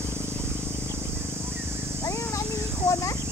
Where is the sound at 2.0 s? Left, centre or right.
Left.